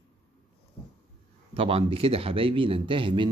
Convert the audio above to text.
طبعا بكده حبايبي ننتهي من.